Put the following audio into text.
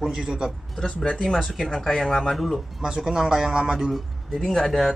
Kunci tetap. Terus berarti masukin angka yang lama dulu. Masukin angka yang lama dulu. Jadi nggak ada.